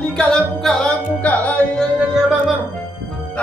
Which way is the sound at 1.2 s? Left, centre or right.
Centre.